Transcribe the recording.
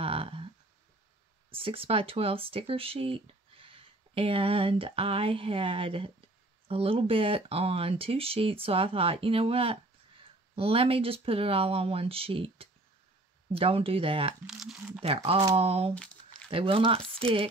6x12 sticker sheet, and I had a little bit on two sheets, so I thought, you know what? Let me just put it all on one sheet. Don't do that. They will not stick.